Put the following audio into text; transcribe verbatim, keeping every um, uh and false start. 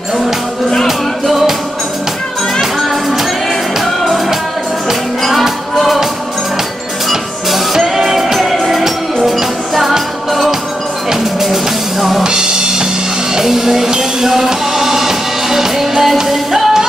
Non ho dormito, piangendo cancellato, sia te che il mio passato, e invece no, e invece no, e invece no.